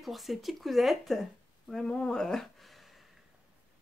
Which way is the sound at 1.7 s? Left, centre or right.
Centre.